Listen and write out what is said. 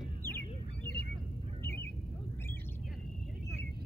(no speech)